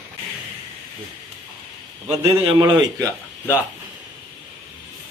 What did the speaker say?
അപ്പൊ ഇത് നമ്മൾ ഒഴിക്കുക. ഇതാ.